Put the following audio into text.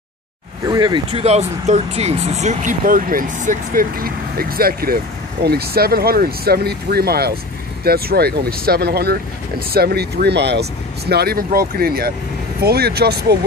Here we have a 2013 Suzuki Burgman 650 Executive, only 773 miles. That's right, only 773 miles. It's not even broken in yet. Fully adjustable.